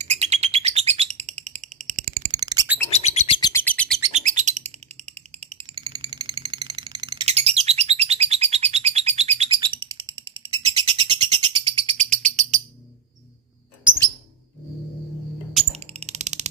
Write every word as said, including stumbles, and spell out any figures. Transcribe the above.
(no speech)